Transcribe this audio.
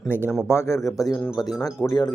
இன்றைக்கி நம்ம பார்க்க இருக்க பதிவு என்னென்னு பார்த்தீங்கன்னா, கொடியாடு.